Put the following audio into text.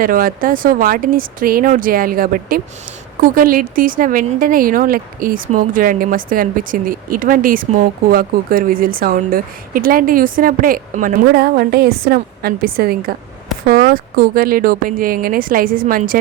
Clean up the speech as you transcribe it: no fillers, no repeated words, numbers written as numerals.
తర్వాత సో వాటిని strain out చేయాలి కాబట్టి కుక్కర్ లిడ్ తీసిన వెంటనే లైక్ ఈ స్మోక్ చూడండి, మస్తుగా అనిపించింది. ఇటువంటి ఈ స్మోకు, ఆ cooker whistle sound ఇట్లాంటివి చూస్తున్నప్పుడే మనం కూడా వంట చేస్తున్నాం అనిపిస్తుంది. ఇంకా first cooker lid open చేయగానే స్లైసెస్ మంచిగా.